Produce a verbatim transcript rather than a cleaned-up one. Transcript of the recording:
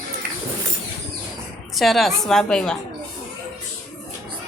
સરસ, વાહ ભાઈ વાહ.